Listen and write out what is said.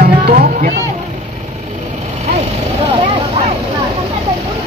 Itu.